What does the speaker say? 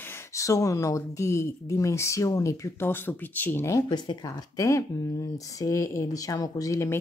Sono di dimensioni piuttosto piccine queste carte, se diciamo così le metto.